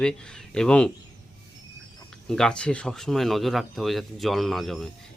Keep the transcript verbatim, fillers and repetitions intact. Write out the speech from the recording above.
এবং গাছে সবসময় নজর রাখতে হবে যাতে জল না জমে।